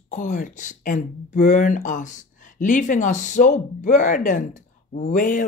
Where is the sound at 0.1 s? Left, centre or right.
Left.